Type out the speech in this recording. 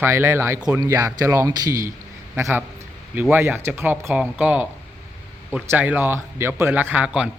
ครหลาย ๆ คนอยากจะลองขี่นะครับ หรือว่าอยากจะครอบครองก็ อดใจรอ เดี๋ยวเปิดราคาก่อน